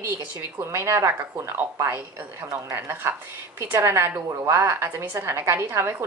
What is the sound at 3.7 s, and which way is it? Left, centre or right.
A woman's voice, right.